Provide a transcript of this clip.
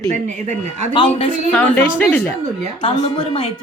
ഇതന്നെ. ഫൗണ്ടേഷൻ ഇടില്ല. തള്ളുമ്പോ ഒരു.